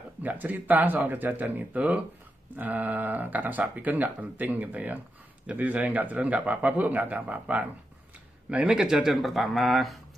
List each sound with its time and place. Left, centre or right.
0.2 s speech: right
8.5 s speech: centre